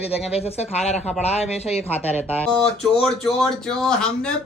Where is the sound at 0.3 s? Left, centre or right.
Left.